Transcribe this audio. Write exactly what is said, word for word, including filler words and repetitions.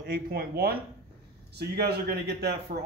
eight point one. So you guys are gonna get that for